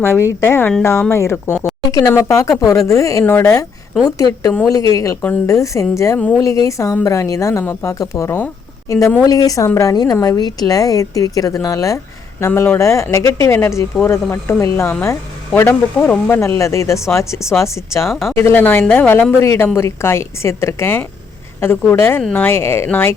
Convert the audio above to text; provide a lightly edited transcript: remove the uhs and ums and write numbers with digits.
நம்ம வீட்டை அண்டாமல் இருக்கும். இன்றைக்கி நம்ம பார்க்க போகிறது என்னோட 108 மூலிகைகள் கொண்டு செஞ்ச மூலிகை சாம்பிராணி தான் நம்ம பார்க்க போகிறோம். இந்த மூலிகை சாம்பிராணி நம்ம வீட்டில் ஏற்றி வைக்கிறதுனால நம்மளோட நெகட்டிவ் எனர்ஜி போகிறது மட்டும் இல்லாமல் உடம்புக்கும் ரொம்ப நல்லது. இதை சுவாசிச்சா. இதில் நான் இந்த வலம்புரி இடம்புரி காய் சேர்த்துருக்கேன். அது கூட நாய்.